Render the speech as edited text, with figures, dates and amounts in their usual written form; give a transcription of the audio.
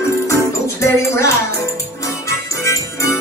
Don't you let him ride.